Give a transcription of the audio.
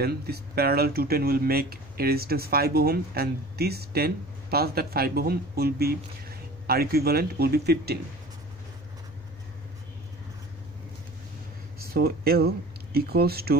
This parallel 210 will make a resistance 5 ohm, and this 10 plus that 5 ohm will be R equivalent will be 15. So L equals to